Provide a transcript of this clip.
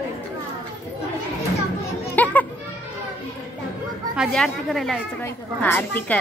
आधी आरती करायला लावायचं काय? आरती कर.